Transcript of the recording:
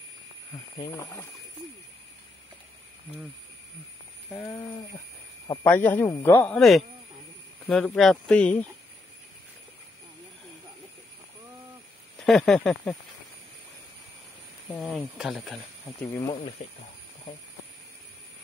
Ha, tengok. Payoh jugok ni. Keno duk perhati. Kalu, kalu. Nanti wi mok boleh cek tu.